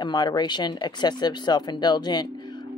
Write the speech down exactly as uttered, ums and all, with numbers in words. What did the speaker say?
Immoderation, excessive, self-indulgent.